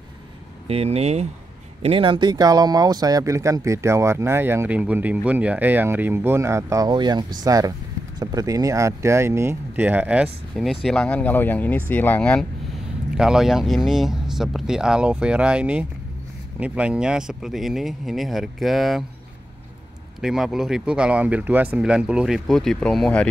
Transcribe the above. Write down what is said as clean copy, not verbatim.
Ini nanti kalau mau saya pilihkan beda warna, yang rimbun-rimbun ya, yang rimbun atau yang besar. Seperti ini ada ini DHS, ini silangan, kalau yang ini silangan. Kalau yang ini seperti aloe vera ini plannya seperti ini. Ini harga 50.000, kalau ambil dua 90.000 di promo hari.